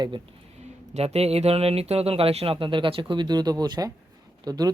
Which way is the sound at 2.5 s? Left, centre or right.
Right.